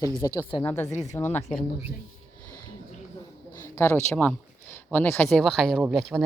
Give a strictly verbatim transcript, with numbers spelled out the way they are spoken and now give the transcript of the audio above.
Зрізати. Оце треба зрізати, воно нахер нужно. Коротше, мам, вони хазяїва хай роблять. Вони.